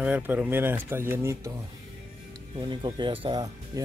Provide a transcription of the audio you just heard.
A ver, pero miren, está llenito. Lo único que ya está bien.